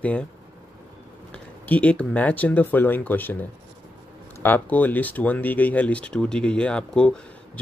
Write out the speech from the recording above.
हैं कि एक match in the following question है। आपको लिस्ट 1 दी गई है, लिस्ट 2 दी गई है, आपको।